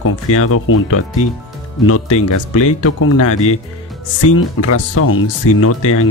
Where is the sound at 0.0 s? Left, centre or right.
Left.